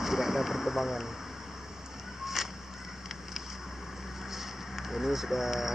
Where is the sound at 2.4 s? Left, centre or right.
Centre.